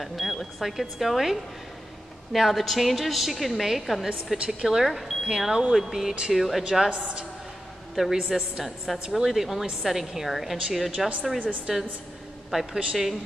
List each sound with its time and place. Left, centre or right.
0.0 s a woman's voice: centre
7.9 s a woman's voice: centre
11.3 s a woman's voice: right